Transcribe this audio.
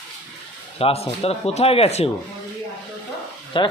রাস্তা তারা কোথায় গেছে ও? তারা।